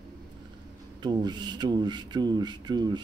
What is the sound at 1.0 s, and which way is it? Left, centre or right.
A man's voice, centre.